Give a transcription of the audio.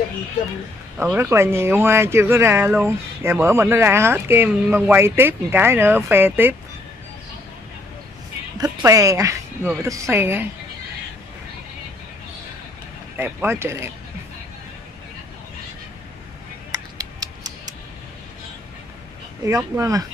Còn rất là nhiều hoa chưa có ra luôn. Vài bữa mình nó ra hết cái mình quay tiếp một cái nữa, phe tiếp. Thích phe, người thích phe. Đẹp quá trời đẹp. Cái gốc đó nè.